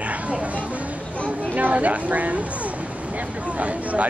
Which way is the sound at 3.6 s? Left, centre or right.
Right.